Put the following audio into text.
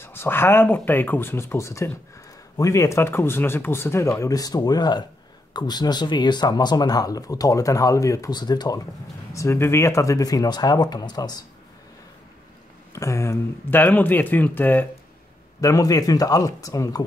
Så här borta är cosinus positiv. Och hur vet vi att cosinus är positiv då? Jo, det står ju här. Cosinus av v är ju samma som en halv. Och talet en halv är ju ett positivt tal. Så vi vet att vi befinner oss här borta någonstans. Däremot vet vi inte allt om.